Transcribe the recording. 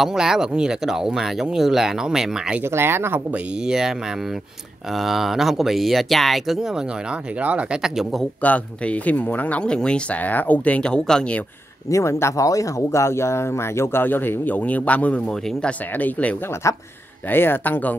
Bóng lá và cũng như là cái độ mà giống như là nó mềm mại cho cái lá, nó không có bị nó không có bị chai cứng á mọi người đó. Thì cái đó là cái tác dụng của hữu cơ. Thì khi mà mùa nắng nóng thì Nguyên sẽ ưu tiên cho hữu cơ nhiều. Nếu mà chúng ta phối hữu cơ mà vô cơ vô thì ví dụ như 30 10 10 thì chúng ta sẽ đi cái liều rất là thấp để tăng cường.